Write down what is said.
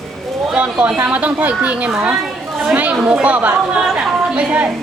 ก่อนทำมาต้องทอดอีกทีไงหมอ ไม่หมูกรอบอ่ะ ไม่ใช่